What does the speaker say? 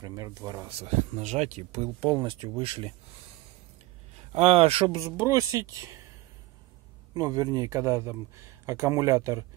Например, два раза нажать, и пыл полностью вышли. А чтобы сбросить, ну, вернее, когда там аккумулятор.